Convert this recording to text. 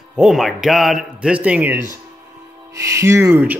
Oh my God, this thing is huge.